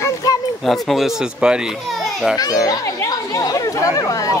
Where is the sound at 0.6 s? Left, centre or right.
Centre.